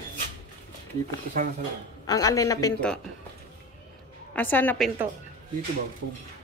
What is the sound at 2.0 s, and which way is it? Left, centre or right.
A man's voice, centre.